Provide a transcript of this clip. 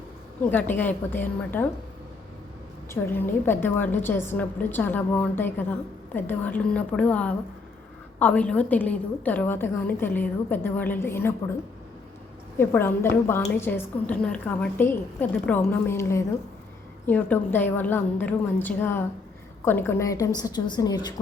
గట్టిగా అయిపోతాయి అన్నమాట. చూడండి, పెద్దవాళ్ళు చేసినప్పుడు చాలా బాగుంటాయి కదా. పెద్దవాళ్ళు ఉన్నప్పుడు ఆ విలువ తెలియదు, తర్వాత కానీ తెలియదు పెద్దవాళ్ళు లేనప్పుడు. ఇప్పుడు అందరూ బాగానే చేసుకుంటున్నారు కాబట్టి పెద్ద ప్రాబ్లం ఏం లేదు. యూట్యూబ్ దయ వల్ల అందరూ మంచిగా కొన్ని కొన్ని ఐటమ్స్ చూసి నేర్చుకుంటున్నారు.